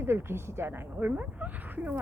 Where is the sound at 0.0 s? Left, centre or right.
Right.